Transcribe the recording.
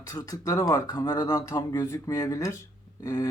Tırtıkları var. Kameradan tam gözükmeyebilir.